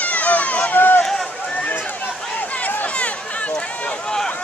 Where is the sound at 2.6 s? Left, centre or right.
Left.